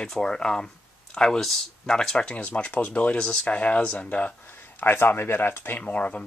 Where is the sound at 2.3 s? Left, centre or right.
Left.